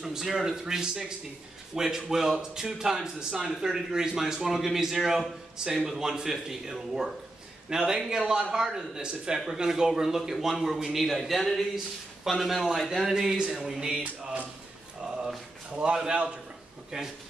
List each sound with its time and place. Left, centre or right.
0.0 s a man's voice: centre
15.7 s a man's voice: right